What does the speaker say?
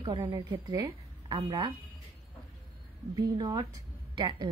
করণের ক্ষেত্রে আমরা ভি নট।